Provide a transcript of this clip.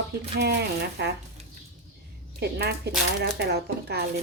พริกแห้งนะคะ เผ็ดมากเผ็ดน้อยแล้วแต่เราต้องการเลย